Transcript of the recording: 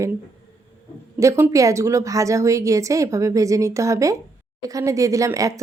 দেখুন পেঁয়াজগুলো ভাজা হয়ে গিয়েছে, এভাবে ভেজে নিতে হবে। এখানে দিয়ে দিলাম 1 চা